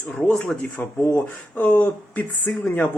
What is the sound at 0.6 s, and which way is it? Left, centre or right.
Speech, left.